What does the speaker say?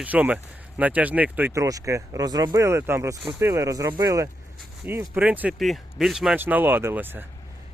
Що ми натяжник той трошки розробили, там розкрутили, розробили. І, в принципі, більш-менш наладилося.